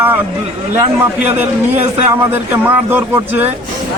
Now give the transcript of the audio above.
Land মাফিয়াদের নিয়ে এসে আমাদেরকে মারধর করছে।